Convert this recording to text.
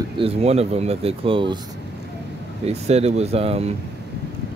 Is one of them that they closed. They said it was.